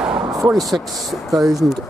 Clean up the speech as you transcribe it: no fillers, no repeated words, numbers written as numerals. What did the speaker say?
46,000.